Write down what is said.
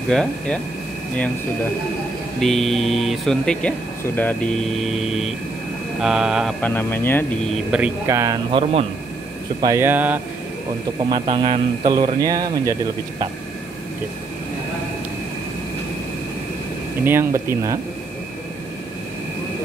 Juga ya, ini yang sudah disuntik ya, sudah di diberikan hormon supaya untuk pematangan telurnya menjadi lebih cepat. Gitu. Ini yang betina.